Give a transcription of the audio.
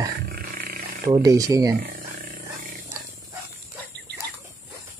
2 days, ganyan.